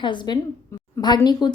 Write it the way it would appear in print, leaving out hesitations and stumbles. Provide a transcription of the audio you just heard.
Husband ভাগ্নি।